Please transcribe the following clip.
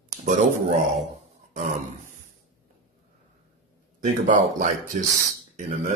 But overall, think about like just in a